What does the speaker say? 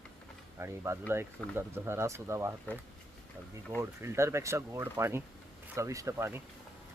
आणि बाजूला एक सुंदर झरासुद्धा वाहतोय. अगदी गोड, फिल्टरपेक्षा गोड पाणी, चविष्ट पाणी.